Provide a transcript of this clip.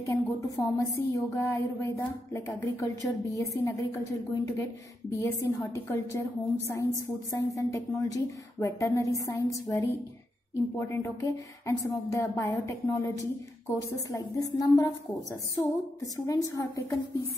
Can go to pharmacy, yoga, Ayurveda, like agriculture, BSc in agriculture going to get, BSc in horticulture, home science, food science and technology, veterinary science, very important, okay, and some of the biotechnology courses like this, number of courses. So the students who have taken